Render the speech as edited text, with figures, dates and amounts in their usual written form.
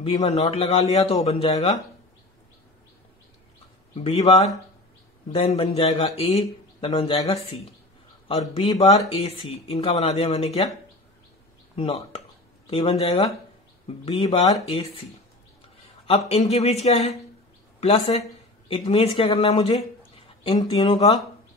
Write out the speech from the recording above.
B में not लगा लिया तो वो बन जाएगा B bar, then बन जाएगा ए, then बन जाएगा सी, और बी बार ए सी इनका बना दिया मैंने क्या, नॉट, तो ये बन जाएगा बी बार ए सी। अब इनके बीच क्या है, प्लस है, it means क्या करना है मुझे, इन तीनों का।